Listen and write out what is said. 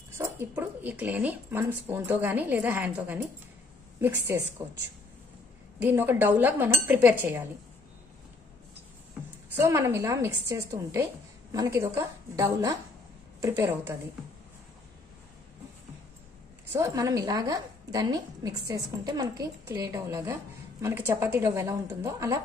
So ఇప్పుడు ఈ క్లేని మనం స్పూన్తో కానీ లేదా హ్యాండ్తో కానీ మిక్స్ చేసుకోవచ్చు. దీన్ని ఒక డౌలాగా మనం ప్రిపేర్ చేయాలి. సో మనం ఇలా మిక్స్ చేస్తూ ఉంటే మనకి ఇది ఒక డౌలా ప్రిపేర్ అవుతుంది. సో మనం ఇలాగా దాన్ని మిక్స్ చేసుకుంటే మనకి క్లే డౌలాగా, మనకి చపాతీ డౌ ఎలా ఉంటుందో అలా.